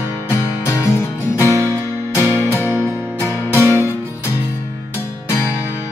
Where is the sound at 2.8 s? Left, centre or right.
Left.